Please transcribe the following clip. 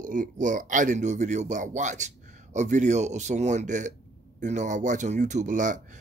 Well, I didn't do a video, but I watched a video of someone that, you know, I watch on YouTube a lot.